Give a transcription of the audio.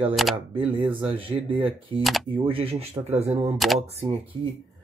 Galera, beleza? GD aqui e hoje a gente está trazendo um unboxing aqui.